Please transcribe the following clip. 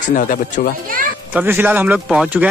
होता है बच्चों का। तो अभी फिलहाल हम लोग पहुंच चुके हैं।